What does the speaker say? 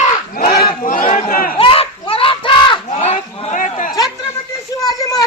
Maratha, Chhatrapati Shivaji.